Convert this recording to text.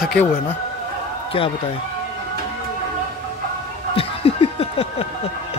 थके हुए हैं ना, क्या बताएं।